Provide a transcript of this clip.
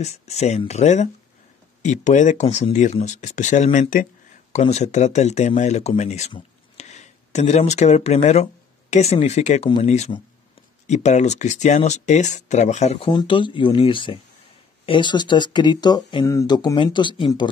Se enreda y puede confundirnos, especialmente cuando se trata del tema del ecumenismo. Tendríamos que ver primero qué significa ecumenismo. Y para los cristianos es trabajar juntos y unirse. Eso está escrito en documentos importantes.